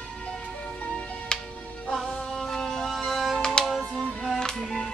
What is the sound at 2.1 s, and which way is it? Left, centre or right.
Music, centre.